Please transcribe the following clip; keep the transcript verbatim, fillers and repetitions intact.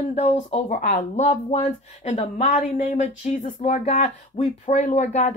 Windows, over our loved ones. In the mighty name of Jesus, Lord God, we pray, Lord God,